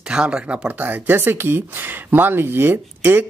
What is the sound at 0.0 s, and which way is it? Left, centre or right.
Speech, centre.